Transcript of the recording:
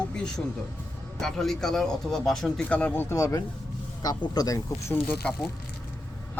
খুবই সুন্দর কাঠালি কালার অথবা বাসন্তী কালার বলতে পারবেন। কাপড়টা দেখেন, খুব সুন্দর কাপড়।